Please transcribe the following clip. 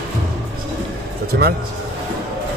Ça te fait mal?